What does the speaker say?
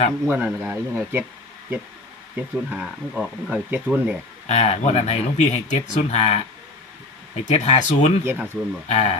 งวดนั้นก็ยังไง7 7 705มันออกมันก็70เนี่ย งวดนั้นให้หลวงพี่ให้705ให้750 750บ่